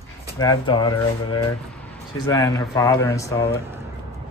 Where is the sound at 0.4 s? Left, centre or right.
Centre.